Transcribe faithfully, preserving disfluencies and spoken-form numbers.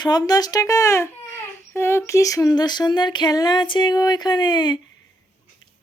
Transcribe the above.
সব দশ টাকা? ও কি সুন্দর সুন্দর খেলনা আছে গো এখানে।